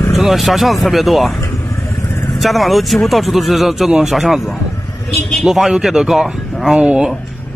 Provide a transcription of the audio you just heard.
这种小巷子特别多，加德满都几乎到处都是这种小巷子，楼房又盖得高，然后。